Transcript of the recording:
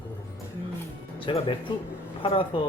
그런 거예요. 제가 맥주 팔아서.